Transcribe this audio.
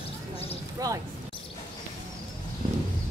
Right.